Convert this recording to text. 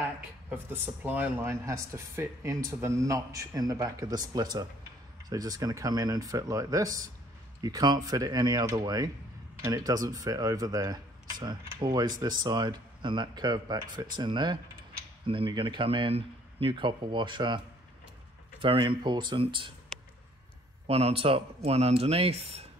Back of the supply line has to fit into the notch in the back of the splitter. So you're just going to come in and fit like this. You can't fit it any other way, and it doesn't fit over there. So always this side, and that curved back fits in there. And then you're going to come in, new copper washer, very important. One on top, one underneath.